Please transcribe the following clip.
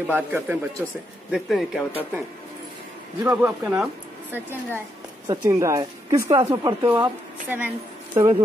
बात करते हैं बच्चों से, देखते हैं क्या बताते हैं। जी बाबू, आपका नाम? सचिन राय। सचिन राय। किस क्लास में पढ़ते हो आप? 7th। 7th।